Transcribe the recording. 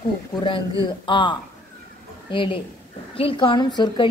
குரங்கு ஆ. 7. கீழ்காணும் சொற்கள்.